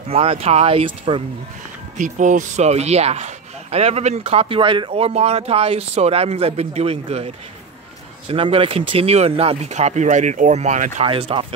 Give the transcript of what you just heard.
Monetized from people, so yeah. I've never been copyrighted or monetized, so that means I've been doing good. So I'm going to continue and not be copyrighted or monetized off.